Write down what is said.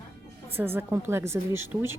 Це за комплект за дві штучки.